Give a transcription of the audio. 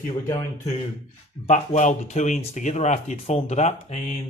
You were going to butt weld the two ends together after you'd formed it up, and